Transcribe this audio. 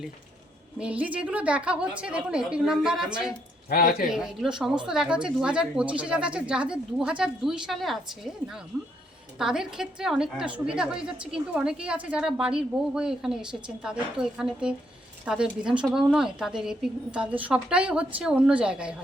Mainly যেগুলো দেখা হচ্ছে, দেখুন এপিক নাম্বার আছে, হ্যাঁ, আছে। এগুলো সমস্ত দেখা হচ্ছে। 2025-এ যাদের আছে, যাদের 2002 সালে আছে নাম, তাদের ক্ষেত্রে অনেকটা সুবিধা হয়ে যাচ্ছে। কিন্তু অনেকেই আছে যারা বাড়ির বউ হয়ে এখানে এসেছেন, তাদের তো এখানেতে তাদের বিধানসভাও নয়, তাদের এপিক, তাদের সবটাই হচ্ছে অন্য জায়গায় হয়।